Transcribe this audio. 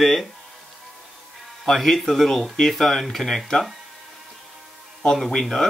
There, I hit the little earphone connector on the window.